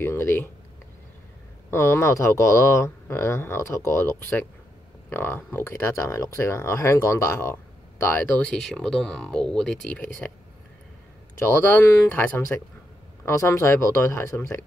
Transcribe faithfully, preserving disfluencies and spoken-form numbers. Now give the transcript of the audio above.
園嗰啲。哦，咁牛頭角咯，係啦，牛頭角綠色係嘛？冇其他站係綠色啦。啊，香港大學，但係都好似全部都唔冇嗰啲紙皮石。佐敦太深色，我深水埗都係太深色。